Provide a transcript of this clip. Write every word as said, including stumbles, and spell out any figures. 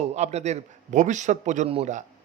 আপনাদের ভবিষ্যৎ প্রজন্মরা।